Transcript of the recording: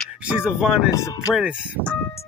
She's a Vonage apprentice.